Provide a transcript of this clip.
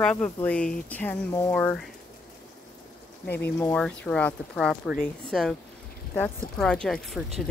Probably 10 more, maybe more throughout the property. So that's the project for today.